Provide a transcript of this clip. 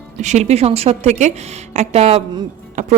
শিল্পী সংসদ থেকে একটা।